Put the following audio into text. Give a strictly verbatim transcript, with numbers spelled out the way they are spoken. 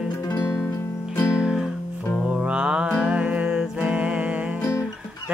For I there.